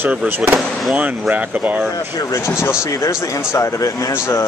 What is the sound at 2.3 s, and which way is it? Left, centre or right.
Speech, left.